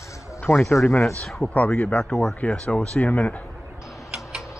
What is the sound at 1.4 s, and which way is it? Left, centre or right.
Speech, left.